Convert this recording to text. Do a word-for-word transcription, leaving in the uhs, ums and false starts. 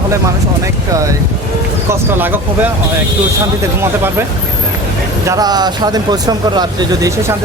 তাহলে মানুষ অনেক আহ, কষ্ট লাঘব হবে, একটু শান্তিতে ঘুমাতে পারবে। যারা সারাদিন পরিশ্রম করে রাত্রে যদি এসে শান্তি।